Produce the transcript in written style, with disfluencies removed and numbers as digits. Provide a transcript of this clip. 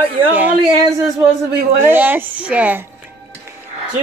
Your only answer is supposed to be what? Yes, chef.